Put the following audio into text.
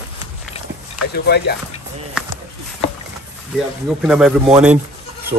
We open them every morning. So.